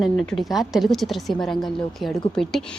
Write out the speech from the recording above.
నటుడిగా తెలుగు చిత్రసీమ రంగంలోకి అడుగుపెట్టి.